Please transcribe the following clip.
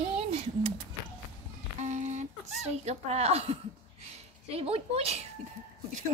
អាស្រីក៏ប្រោស្រីបូចបូច។